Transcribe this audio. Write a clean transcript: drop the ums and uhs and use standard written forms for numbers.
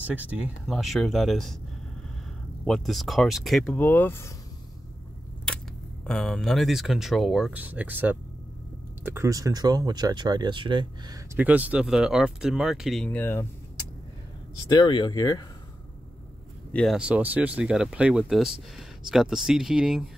60. I'm not sure if that is what this car is capable of. None of these control works except the cruise control, which I tried yesterday. It's because of the aftermarketing stereo here. Yeah, so I seriously got to play with this. It's got the seat heating.